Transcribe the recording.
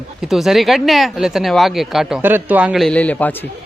એ તું ઝરી કાઢ ને એટલે તને વાગે કાંટો, તરત તું આંગળી લઈ લે પાછી.